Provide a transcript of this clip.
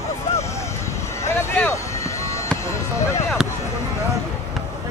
Vai, Gabriel! Gabriel!